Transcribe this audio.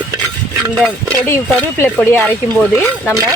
இந்த பொடி கருவேப்பிலை பொடியை அரைக்கும் போது நம்ம